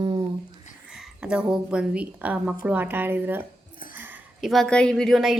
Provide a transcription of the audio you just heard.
ಅದ ಹೋಗಿ ಬಂದ್ವಿ. ಮಕ್ಕಳು ಆಟ ಆಡಿದ್ರು. ಇವಾಗ ಈ ವಿಡಿಯೋನ.